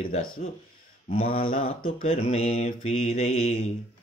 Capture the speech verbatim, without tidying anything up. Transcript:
दासु माला तो कर में फिरे।